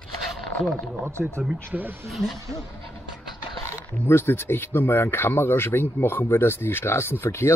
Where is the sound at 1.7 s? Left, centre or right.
Right.